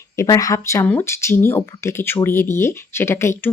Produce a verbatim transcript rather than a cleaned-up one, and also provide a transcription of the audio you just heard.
এবার হাফ চামচ চিনি ওপর থেকে ছড়িয়ে দিয়ে সেটাকে একটু।